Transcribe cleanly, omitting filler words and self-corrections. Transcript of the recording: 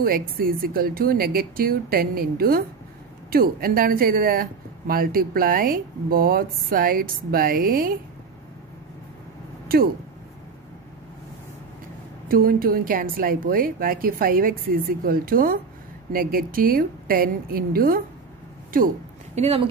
X is equal to negative 10 into 2. എന്താണ് ചെയ്തത്? Multiply both sides by 2. ടൂവും ടൂവും ക്യാൻസൽ ആയി പോയി. ബാക്കി 5x is equal to negative 10 into 2. ഇനി നമുക്ക്